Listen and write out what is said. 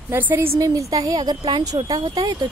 Nurseries में मिलता है। अगर प्लांट छोटा होता है तो।